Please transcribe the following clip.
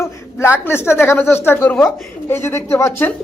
Black লিস্টটা দেখানোর চেষ্টা করব। এই যে দেখতে পাচ্ছেন।